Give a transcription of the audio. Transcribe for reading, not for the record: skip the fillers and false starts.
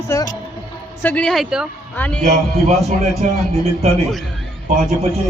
असं सगळी आहेत आणि या विवाह सोहळ्याच्या निमित्ताने भाजपचे.